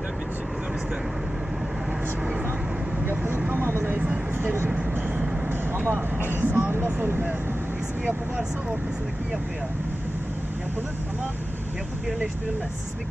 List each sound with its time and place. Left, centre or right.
3.8 s a sound: right
4.6 s vehicle: right
5.8 s speech: right